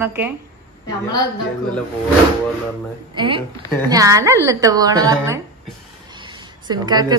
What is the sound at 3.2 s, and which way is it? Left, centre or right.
A woman's voice, centre.